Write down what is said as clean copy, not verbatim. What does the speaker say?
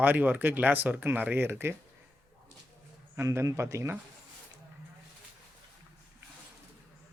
Aari work, class work நிறைய இருக்குது. And then பார்த்தீங்கன்னா.